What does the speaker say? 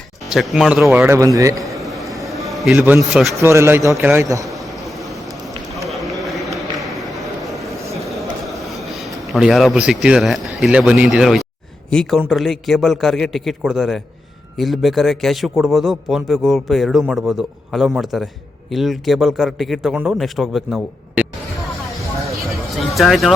Check ಮಾಡಿದ್ರು, ಒಳಗಡೆ ಬಂದ್ವಿ. ಇಲ್ಲಿ ಬಂದು ಫಸ್ಟ್ ಫ್ಲೋರ್ ಎಲ್ಲ ಐತೋ ಕೆಳಗೈತೋ ನೋಡಿ, ಯಾರೊಬ್ರು ಸಿಗ್ತಿದ್ದಾರೆ, ಇಲ್ಲೇ ಬನ್ನಿ ಅಂತಿದ್ದಾರೆ. ಈ ಕೌಂಟ್ರಲ್ಲಿ ಕೇಬಲ್ ಕಾರ್ಗೆ ಟಿಕೆಟ್ ಕೊಡ್ತಾರೆ. ಇಲ್ಲಿ ಬೇಕಾದ್ರೆ ಕ್ಯಾಶು ಕೊಡ್ಬೋದು, PhonePe, Google pay ಎರಡೂ ಮಾಡ್ಬೋದು, ಅಲೋ ಮಾಡ್ತಾರೆ. ಇಲ್ಲಿ cable car ticket ತೊಗೊಂಡು ನೆಕ್ಸ್ಟ್ ಹೋಗ್ಬೇಕು ನಾವು. ಚೆನ್ನಾಗೈತೆ ನೋಡು.